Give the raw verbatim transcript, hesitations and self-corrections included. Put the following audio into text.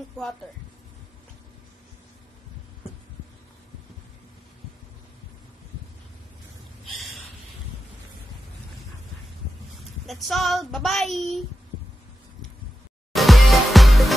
Water. That's all. Bye-bye!